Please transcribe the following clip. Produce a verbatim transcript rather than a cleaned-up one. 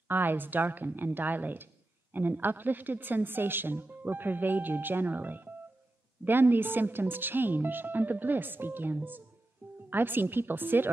Eyes darken and dilate, and an uplifted sensation will pervade you generally. Then these symptoms change and the bliss begins. I've seen people sit or